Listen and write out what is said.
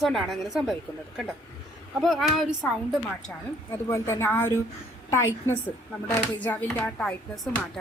അതുകൊണ്ടാണ് അങ്ങനെ സംഭവിക്കുന്നത് കണ്ടോ. അപ്പോൾ ആ ഒരു സൗണ്ട് മാറ്റാനും അതുപോലെ തന്നെ ആ ഒരു ടൈറ്റ്നസ്, നമ്മുടെ ഹിജാബിന്റെ ആ ടൈറ്റ്നസ് മാറ്റാൻ.